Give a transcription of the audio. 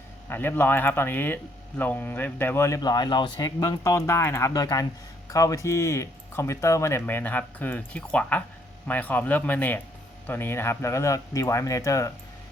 เรียบร้อยครับ ตอนนี้ลง driver เรียบร้อย เราเช็คเบื้องต้นได้นะครับ โดยการเข้าไปที่ Computer Management นะครับ คือคลิกขวา My Com เลือก Manage ตัวนี้นะครับ แล้วก็เลือก Device Manager.